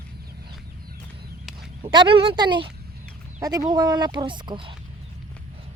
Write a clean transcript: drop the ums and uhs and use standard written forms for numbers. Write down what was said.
Kabil mo tan eh. Pati bunga nga na puros ko.